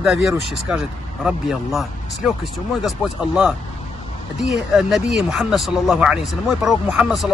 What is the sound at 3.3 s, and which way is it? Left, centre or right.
Speech, centre.